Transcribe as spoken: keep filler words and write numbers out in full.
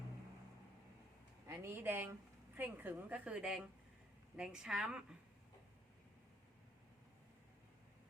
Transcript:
อันนี้แดงเคร่งขรึมก็คือแดง แดงช้ำ